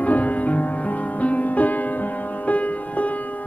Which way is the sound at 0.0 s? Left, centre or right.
Left.